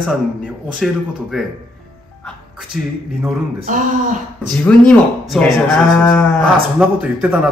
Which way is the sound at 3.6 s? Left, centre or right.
Right.